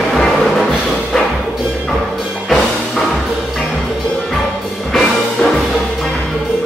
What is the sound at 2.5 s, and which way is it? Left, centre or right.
Music, centre.